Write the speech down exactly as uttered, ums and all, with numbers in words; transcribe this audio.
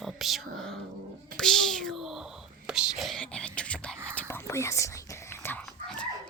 Evet çocuklar, hadi bombayı hazırlayın. Tamam hadi.